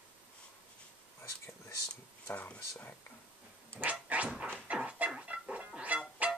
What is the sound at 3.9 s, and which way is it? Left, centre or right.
Dog, right.